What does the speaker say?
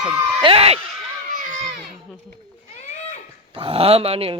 એ ભામ આની.